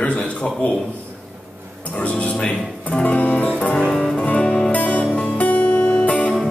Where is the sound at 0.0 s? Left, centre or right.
Left.